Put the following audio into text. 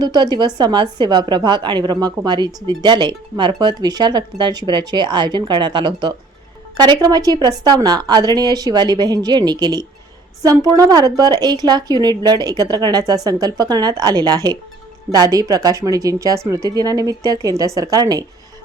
बंधुत्व दिवस समाज सेवा प्रभाग आणि ब्रह्माकुमारी विद्यालय मार्फत विशाल रक्तदान शिबिराचे आयोजन करण्यात आलं होतं. कार्यक्रमाची प्रस्तावना आदरणीय शिवाली बहेनजी यांनी केली. संपूर्ण भारतभर 1 लाख युनिट ब्लड एकत्र करण्याचा संकल्प करण्यात आलेला आहे. दादी प्रकाशमणीजींच्या स्मृतिदिनानिमित्त केंद्र सरकारने.